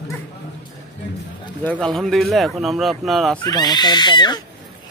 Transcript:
যাই হোক আলহামদুলিল্লাহ, এখন আমরা আপনার আসছি ধর্মসাগর পাড়ে।